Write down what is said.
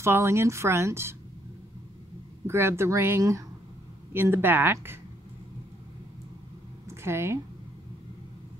Falling in front, grab the ring in the back. Okay.